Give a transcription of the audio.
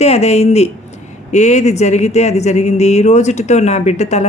అది అయింది, ఏది జరిగితే అది జరిగింది. ఈ రోజుటితో నా బిడ్డ తల.